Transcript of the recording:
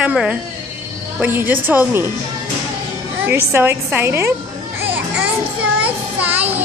Camera, what you just told me. You're so excited? I'm so excited.